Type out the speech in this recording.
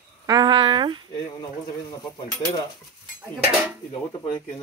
Ajá. En una bolsa viene una papa entera. Y la otra parece que